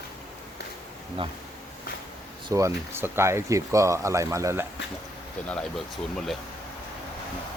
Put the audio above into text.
นะ ส่วน Skyactiv ก็อะไรมาแล้วแหละเป็นอะไรเบิกศูนย์หมดเลย